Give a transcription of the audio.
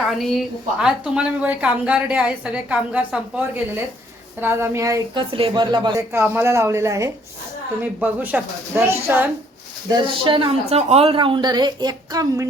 आणि आज तुम्हाला मी बोले कामगार डे आहे, सगळे कामगार संपावर गेलेले आहेत. तर आज आम्ही ह्या एकच लेबरला बघ कामाला लावलेलं आहे. तुम्ही बघू शकता, दर्शन दर्शन आमचा ऑलराऊंडर आहे. एका मिनिट.